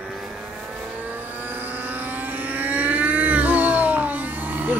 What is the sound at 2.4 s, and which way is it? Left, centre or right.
Vehicle, right.